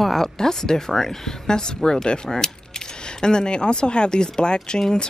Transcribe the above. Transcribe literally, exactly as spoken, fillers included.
Wow, that's different. That's real different. And then they also have these black jeans.